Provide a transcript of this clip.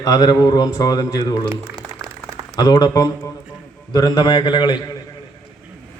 ആദരപൂർവ്വം സ്വാഗതം ചെയ്തുകൊള്ളുന്നു. അതോടൊപ്പം ദുരന്ത മേഖലകളിൽ.